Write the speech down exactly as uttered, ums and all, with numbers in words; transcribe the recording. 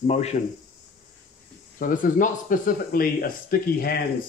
motion. So this is not specifically a sticky hands.